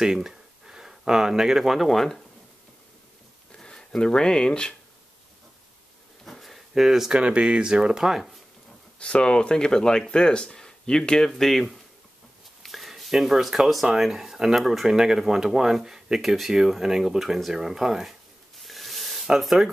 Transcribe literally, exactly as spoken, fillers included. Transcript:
See, uh, negative one to one, and the range is going to be zero to pi. So think of it like this. You give the inverse cosine a number between negative one to one, it gives you an angle between zero and pi. Uh, the third